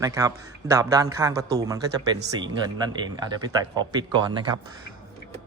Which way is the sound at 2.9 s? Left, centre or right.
Centre.